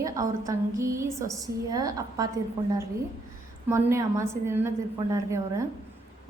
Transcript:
ಅವ್ರ ತಂಗಿ ಸೊಸೆಯ ಅಪ್ಪ ತೀರ್ಕೊಂಡಾರ್ರಿ. ಮೊನ್ನೆ ಅಮಾಸೆ ದಿನನ ತೀರ್ಕೊಂಡಾರ್ರಿ ಅವ್ರು.